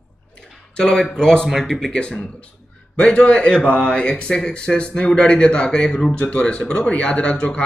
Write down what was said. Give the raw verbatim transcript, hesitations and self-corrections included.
ચલો, હવે cross multiplication કરશું. ભાઈ, જો એ ભાઈ, x x x નહીં ઉડાડી દેતા, અગર એક રૂટ જતો રહેશે, બરોબર? યાદ રાખજો.